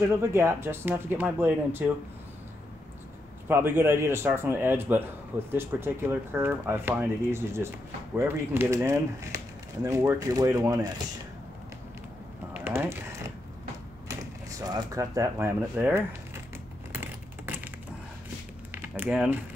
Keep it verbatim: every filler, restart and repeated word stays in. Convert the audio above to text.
Bit of a gap, just enough to get my blade into. It's probably a good idea to start from the edge, but with this particular curve, I find it easy to just wherever you can get it in, and then work your way to one edge. All right, so I've cut that laminate there. Again,